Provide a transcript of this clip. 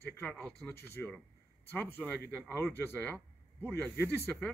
Tekrar altını çiziyorum. Trabzon'a giden ağır cezaya buraya 7 sefer.